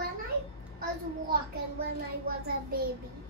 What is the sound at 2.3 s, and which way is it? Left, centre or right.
Speech, right.